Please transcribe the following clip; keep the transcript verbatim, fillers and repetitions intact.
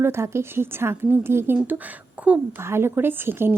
থাকে সেই ছাঁকনি দিয়ে কিন্তু খুব ভালো করে ছেঁকে নিই।